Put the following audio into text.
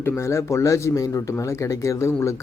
மேலே, Pollachi main road மேலே கிடைக்கிறது உங்களுக்கு.